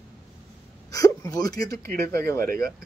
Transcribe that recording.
बोलती है तू कीड़े पे के मारेगा।